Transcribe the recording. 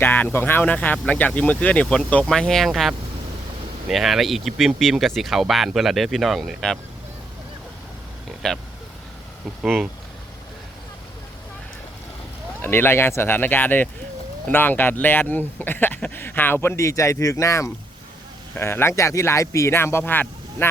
การของเฮานะครับ หลังจากที่เมื่อคืนนี่ฝนตกมาแห้งครับ เนี่ยฮะแล้วอีกกี่ปิมปิมกับสีเข่าบ้านเพื่อละเด้อพี่น้องนี่ครับ นี่ครับ อันนี้รายงานสถานการณ์เลย น้องกับแลน หาวเพิ่นดีใจถือกน้ำ หลังจากที่หลายปีน้ำบ่พาด